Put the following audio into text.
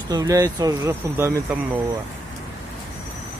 Что является уже фундаментом нового.